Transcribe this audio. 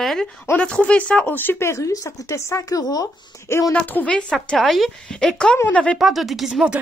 On a trouvé ça au Super U, ça coûtait 5 euros. Et on a trouvé sa taille. Et comme on n'avait pas de déguisement de